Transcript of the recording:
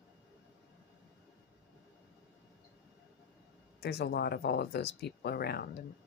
There's a lot of all of those people around, and